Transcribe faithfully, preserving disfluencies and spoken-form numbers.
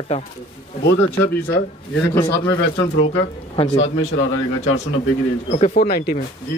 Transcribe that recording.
बहुत अच्छा पीस है। ये देखो, साथ में वेस्टर्न फ्रॉक है। हाँ जी। साथ में शरारा रहेगा चार सौ नब्बे की रेंज का। Okay, four ninety में। जी।